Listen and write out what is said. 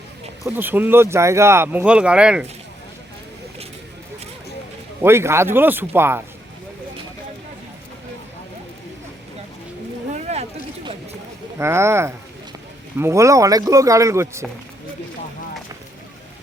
কত সুন্দর জায়গা, মুঘল গার্ডেন। ওই গাছগুলো সুপার। হ্যাঁ, মুঘলরা অনেকগুলো গার্ডেন করছে।